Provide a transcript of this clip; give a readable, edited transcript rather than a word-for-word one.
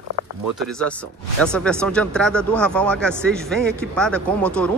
motorização. Essa versão de entrada do Haval H6 vem equipada com o motor